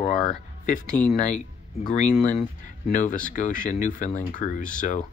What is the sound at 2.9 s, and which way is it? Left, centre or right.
Speech, left.